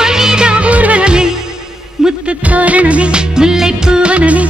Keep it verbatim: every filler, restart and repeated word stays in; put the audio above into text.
நீதான் ஊர்வலமே, முத்து தோரணமே, முல்லை பூவனமே.